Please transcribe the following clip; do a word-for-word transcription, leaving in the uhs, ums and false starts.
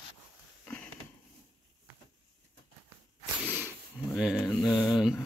And then